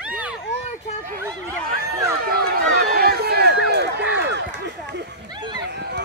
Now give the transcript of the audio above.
Or.